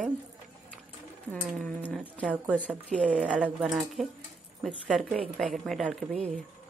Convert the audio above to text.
कोई सब्जी अलग बना के मिक्स करके एक पैकेट में डाल के भी।